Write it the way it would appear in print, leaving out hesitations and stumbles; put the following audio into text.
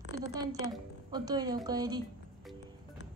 ちょっとカンちゃん、おトイレおかえり。